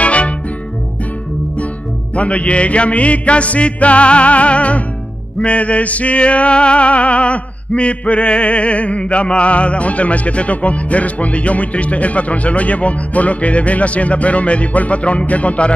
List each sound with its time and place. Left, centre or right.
0.0 s music: left
2.1 s music: left